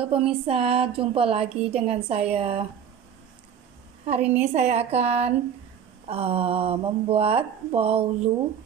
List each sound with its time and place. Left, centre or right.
0.0 s a woman's voice: right
4.0 s a woman's voice: right